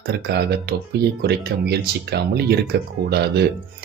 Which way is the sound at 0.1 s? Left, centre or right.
Right.